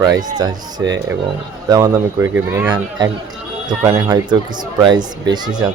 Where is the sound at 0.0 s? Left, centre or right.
Centre.